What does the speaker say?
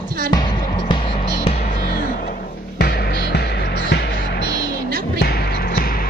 ชั้นประถมศึกษาปีที่5เด็กหญิงนัฐการวาปีนักเรียนระดับชั้น